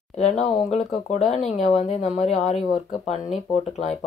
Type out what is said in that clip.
இல்லைன்னா உங்களுக்கு கூட நீங்கள் வந்து இந்த மாதிரி ஆரி ஒர்க்கு பண்ணி போட்டுக்கலாம். இப்போ.